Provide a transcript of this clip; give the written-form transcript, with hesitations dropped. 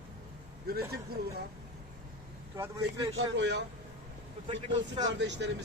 Yönetim kuruluna, To teknik administration, kadroya, to technical futbolcu staff, kardeşlerimize.